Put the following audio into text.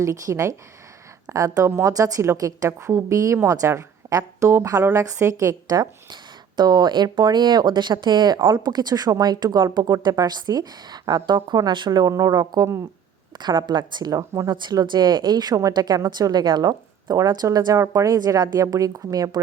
লিখি নাই। তো মজা ছিল কেকটা, খুবই মজার, এত ভালো লাগছে কেকটা। তো এরপরে ওদের সাথে অল্প কিছু সময় একটু গল্প করতে পারছি, তখন আসলে অন্যরকম খারাপ লাগছিল, মনে হচ্ছিল যে এই সময়টা কেন চলে গেল। তো ওরা চলে যাওয়ার পরে এই যে রাদিয়া বুড়ি ঘুমিয়ে পড়ে।